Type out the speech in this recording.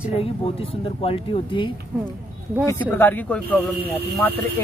रहेगी, बहुत ही सुंदर क्वालिटी होती है, किसी प्रकार की कोई प्रॉब्लम नहीं आती। मात्र।